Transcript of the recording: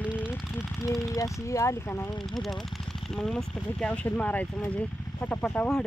इतकी इतकी अशी आली का नाही ह्याच्यावर, मग मस्तपैकी औषध मारायचं, म्हणजे फटाफटा वाढ.